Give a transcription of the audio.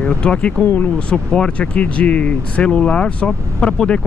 Eu tô aqui com o suporte aqui de celular só para poder